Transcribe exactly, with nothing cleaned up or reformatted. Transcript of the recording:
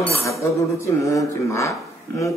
ମୁଁ ହାତ ଯୋଡୁଛି, ମୁଁ ହେଉଛି ମା, ମୁଁ।